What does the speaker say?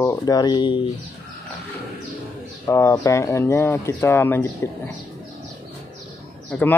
Dari PLN-nya kita menjepit. Nah,